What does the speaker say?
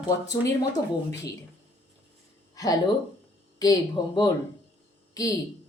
বচ্চনের মতো গম্ভীর। হ্যালো, কে ভোম্বল? কি?